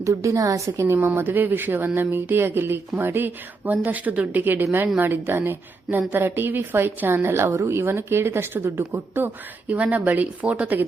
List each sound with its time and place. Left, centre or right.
0.0 s a woman's voice: right
0.9 s a woman's voice: right
9.6 s speech: right